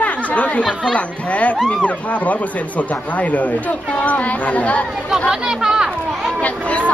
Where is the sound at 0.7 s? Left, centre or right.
Centre.